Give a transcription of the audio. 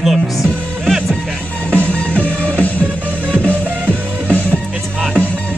Looks. That's okay. It's hot.